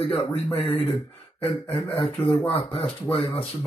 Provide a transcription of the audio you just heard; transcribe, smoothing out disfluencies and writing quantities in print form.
They got remarried and after their wife passed away, and I said,